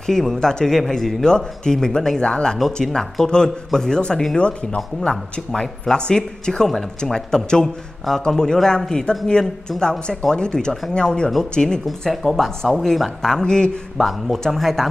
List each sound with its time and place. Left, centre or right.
0.4 s speech: centre
2.6 s speech: centre
7.6 s speech: centre
12.1 s speech: centre
13.9 s speech: centre